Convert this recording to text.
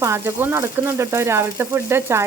പാചകവും നടക്കുന്നുണ്ട് കേട്ടോ. രാവിലത്തെ ഫുഡ് ചായ.